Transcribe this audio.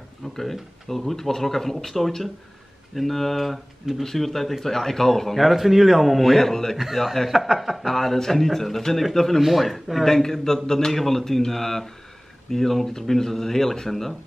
Oké, heel goed. Was er ook even een opstootje in de blessuretijd tegen? Ja, ik hou ervan. Ja, dat vinden jullie allemaal mooi, hè? Heerlijk. Ja, echt. Ja, dat is genieten. Dat vind ik mooi. Ja. Ik denk dat 9 van de 10 die hier dan op de tribune zitten het heerlijk vinden.